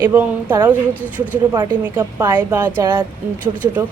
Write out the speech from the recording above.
এবং তারাও যেহেতু ছোটো ছোটো পার্টি মেকআপ পায় বা যারা ছোটো ছোটো।